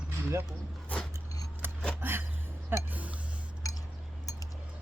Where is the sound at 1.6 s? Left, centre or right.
Right.